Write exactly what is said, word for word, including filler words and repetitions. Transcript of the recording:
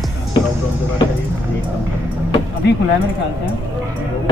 Lockdown के बाद sir ये रेट कम। अभी खुला है मेरे ख्याल से।